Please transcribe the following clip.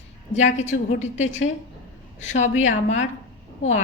যা কিছু ঘটিতেছে সবই আমার ও।